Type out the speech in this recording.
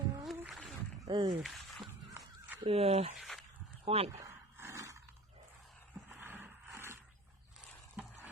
เออ เออ ฮ้อน